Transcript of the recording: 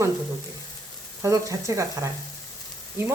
더덕이에요. 더덕 자체가 달아요.